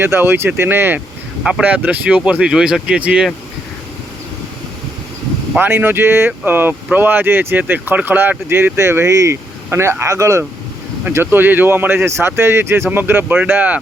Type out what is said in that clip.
હોય છે તેને આપણે આ દ્રશ્યો ઉપરથી જોઈ શકીએ છીએ. પાણીનો જે પ્રવાહ જે છે તે ખડખડાટ જે રીતે વહી અને આગળ જતો જે જોવા મળે છે, સાથે જ જે સમગ્ર બરડા.